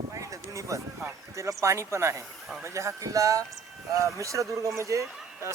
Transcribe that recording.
पाहिलं दोन्ही पण, त्याला पाणी पण आहे. म्हणजे हा किल्ला मिश्रदुर्ग म्हणजे.